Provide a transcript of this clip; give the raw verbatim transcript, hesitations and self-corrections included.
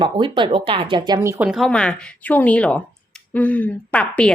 บอกอุ้ยเปิดโอกาสอยากจะมีคนเข้ามาช่วงนี้เหรอ อืม ปรับเปลี่ยน